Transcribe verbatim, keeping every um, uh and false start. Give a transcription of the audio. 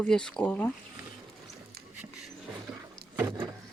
Обов'язково.